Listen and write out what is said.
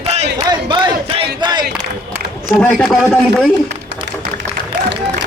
সবাই একটা করতালি দেই।